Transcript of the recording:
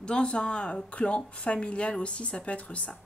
Dans un clan familial aussi, ça peut être ça.